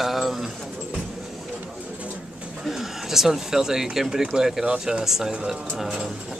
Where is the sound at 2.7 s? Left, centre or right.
Centre.